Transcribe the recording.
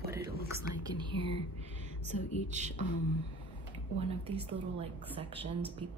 What it looks like in here. So each one of these little like sections, people